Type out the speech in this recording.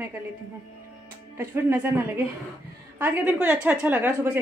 मैं कर लेती हूँ, टचवुड नज़र ना लगे। आज का दिन कुछ अच्छा अच्छा लग रहा है सुबह से।